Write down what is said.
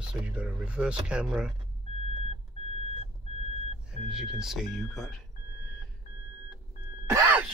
So you've got a reverse camera, and as you can see, you've got